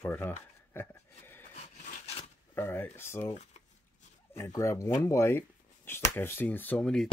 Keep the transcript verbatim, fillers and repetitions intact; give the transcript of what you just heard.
Part, huh? All right, so I grab one wipe, just like I've seen so many.